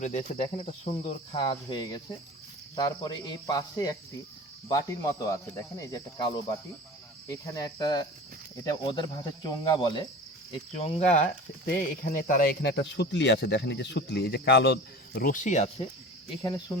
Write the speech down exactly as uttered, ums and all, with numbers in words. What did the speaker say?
দিয়েছে। দেখেন, একটা সুন্দর খাঁজ হয়ে গেছে। তারপরে এই পাশে একটি বাটির মতো আছে, দেখেন এই যে একটা কালো বাটি, এখানে একটা, এটা ওদের ভাষায় চোঙ্গা বলে। এই চোঙ্গাতে এখানে তারা এখানে একটা সুতলি আছে, দেখেন এই যে সুতলি, এই যে কালো রশি আছে এখানে। সুন্দর।